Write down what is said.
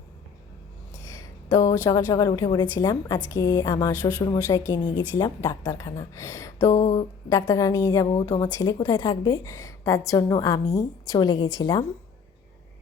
তো সকাল সকাল উঠে পড়েছিলাম। আজকে আমার শ্বশুরমশাইকে নিয়ে গেছিলাম ডাক্তারখানা। তো ডাক্তারখানা নিয়ে যাব, তো আমার ছেলে কোথায় থাকবে, তার জন্য আমি চলে গেছিলাম।